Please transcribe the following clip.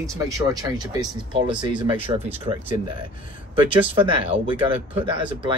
Need to make sure I change the business policies and make sure everything's correct in there. But just for now, we're going to put that as a blank.